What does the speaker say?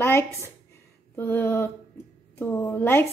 Likes. To likes.